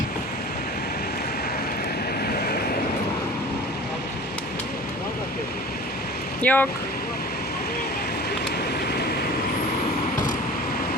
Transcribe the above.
Yok.